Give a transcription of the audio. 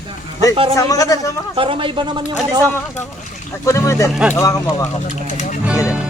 Di, sama ka, Der, sama ka. Para maiba naman yung ano. Hindi, sama ka, sama ka. Ay, kunin mo yun, Der. Hawakan mo, hawakan mo. Sige, Der.